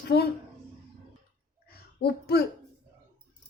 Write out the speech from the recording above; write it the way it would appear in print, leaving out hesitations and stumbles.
Spoon உப்பு.